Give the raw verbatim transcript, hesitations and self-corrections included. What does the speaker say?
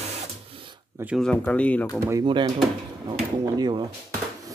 Nói chung dòng Kali là có mấy model thôi, nó cũng không có nhiều đâu.